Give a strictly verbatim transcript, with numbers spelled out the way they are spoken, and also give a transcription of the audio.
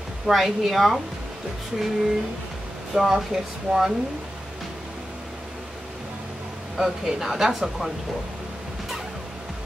Right here, the two darkest ones. Okay, now that's a contour.